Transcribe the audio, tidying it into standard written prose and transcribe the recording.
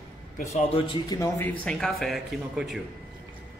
O pessoal do OTIC não vive sem café aqui no Cotil.